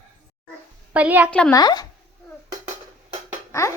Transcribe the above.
ಪಲ್ಯ ಹಾಕ್ಲಮ್ಮ?